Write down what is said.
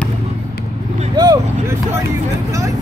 Yo, shorty, you good, guys?